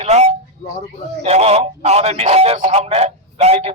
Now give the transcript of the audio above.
এবং আমাদের মিছিলের সামনে গাড়িটি।